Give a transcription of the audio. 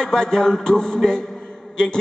Bajal tufnde.